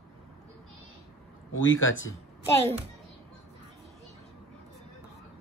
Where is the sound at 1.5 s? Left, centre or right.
Left.